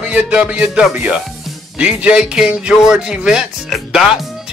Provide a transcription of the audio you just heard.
www.djkinggeorgeevents.tv.